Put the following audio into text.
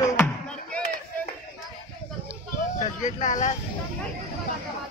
चर्चगेटला आला.